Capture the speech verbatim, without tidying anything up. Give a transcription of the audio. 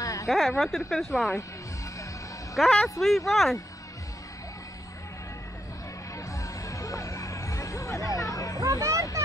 Go ahead, run through the finish line. Go ahead, sweet, run.